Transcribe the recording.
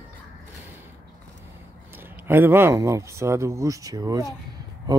Ajde vamo malo posadi u gušće ovdje.